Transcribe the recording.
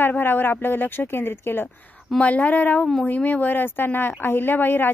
कारभारावर आपलं लक्ष केंद्रित केलं. मल्हारराव मोहिमेवर असताना अहिल्याबाई.